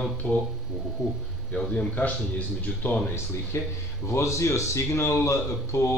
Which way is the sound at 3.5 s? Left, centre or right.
Left.